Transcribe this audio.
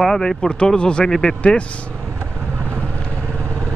Aí por todos os MBTs.